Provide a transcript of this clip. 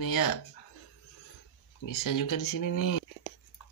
Ya. Bisa juga di sini nih.